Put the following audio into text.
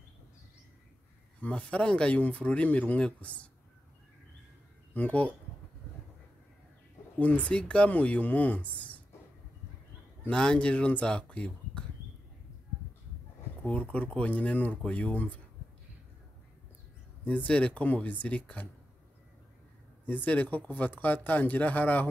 Amafaranga yumva ururimi rumwe gusa, ngo unzigame uyu munsi nanjye ejo nzakwibuka. Ngurwo rwonyine ni urwo yumva. Nizere ko mubizirikana. Nizere ko kuva twatangira hari aho.